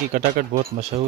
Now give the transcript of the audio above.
की कटाकट बहुत मशहूर।